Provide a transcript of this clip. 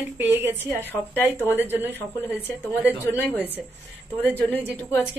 পেয়ে গেছি, আর সবটাই তোমাদের জন্যই সফল হয়েছে, তোমাদের জন্যই হয়েছে, তোমাদের জন্যই যেটুকু আজকে।